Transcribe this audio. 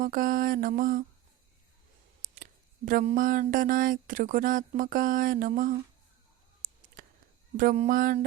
नमः. ब्रह्मांडनायक त्रिगुणात्मकाय नमः. ब्रह्मांड.